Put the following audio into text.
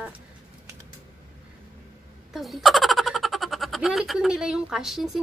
Tawag dito. Binalik ko nila yung cash since.